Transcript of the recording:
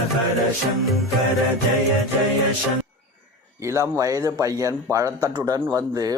இளம் வயது பையன் பழத்தட்டுடன் வந்து